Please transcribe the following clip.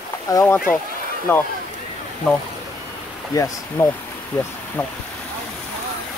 I don't want to. No. No. Yes. No. Yes. No.